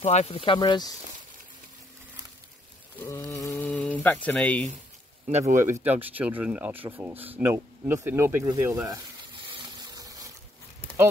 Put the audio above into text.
Apply for the cameras. Back to me. Never work with dogs, children or truffles. No, nothing, no big reveal there. Oh,